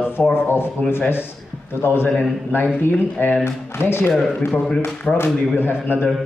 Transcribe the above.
Fourth of Koomifest 2019, and next year we probably will have another